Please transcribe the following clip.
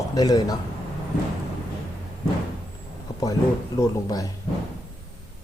ได้เลยเนาะ ก็ปล่อยรูดรูดลงไป